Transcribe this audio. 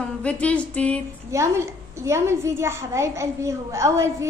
فيديو جديد. اليوم الفيديو حبايب قلبي هو أول فيديو.